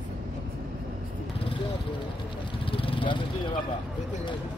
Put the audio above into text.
21, papa.